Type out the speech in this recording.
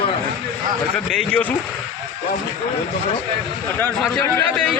વરસાદ બે ગયો છું. 1800.